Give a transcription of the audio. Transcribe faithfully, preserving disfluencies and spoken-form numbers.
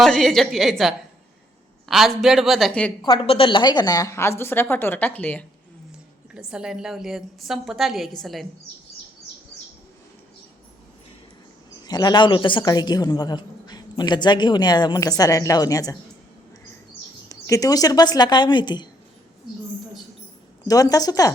आज याच्यात यायचा. आज बेड बदल, हे खोट बदलला आहे का नाही? आज दुसऱ्या खोटावर टाकले. इकडे सलाईन लावली आहे, संपत आली आहे की सलाईन. ह्याला लावलं होतं सकाळी घेऊन बघा, म्हणलं जा घेऊन या, म्हणलं सलाईन लावून या जा. किती उशीर बसला काय माहिती, दोन तास होता.